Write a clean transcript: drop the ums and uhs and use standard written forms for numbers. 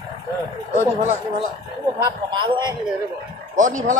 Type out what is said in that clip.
เออ นี่พอละ นี่พอละ พับออกมาลูกไอ้นี่เลยได้บ่ บ่ นี่พอละ